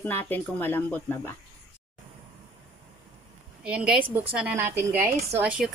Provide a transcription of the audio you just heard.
Natin kung malambot na ba. Ayan guys, buksan na natin guys. So as you